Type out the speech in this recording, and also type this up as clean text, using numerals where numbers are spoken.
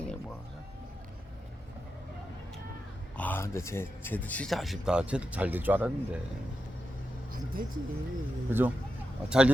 뭐. 아, 근데 쟤들 진짜 아쉽다. 쟤들 잘 될 줄 알았는데. 안 되지. 그죠? 아, 잘.